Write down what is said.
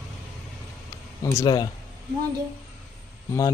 മനസ്സിലായോ? ഉമ്മാന്റെ.